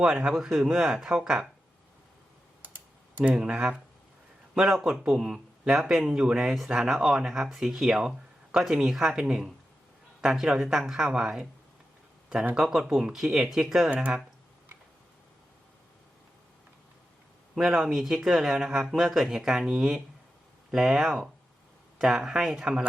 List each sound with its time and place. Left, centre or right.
0.0 s speech: centre
0.3 s speech: centre
2.6 s typing: right
3.3 s speech: centre
4.5 s a man's voice: centre
12.5 s speech: centre
13.9 s speech: right
17.5 s speech: centre